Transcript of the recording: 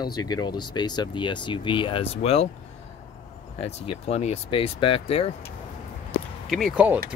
You get all the space of the SUV as well, as you get plenty of space back there. Give me a call at